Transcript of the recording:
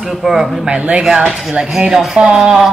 Scooper or putting my leg out to be like, hey, don't fall.